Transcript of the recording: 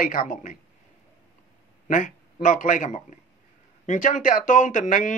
ខាងមុខនេះណា ដល់ខ្លីខាងមុខនេះ។ អញ្ចឹងតកតងទៅនឹង